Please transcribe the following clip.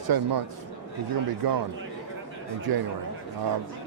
10 months because you're going to be gone in January.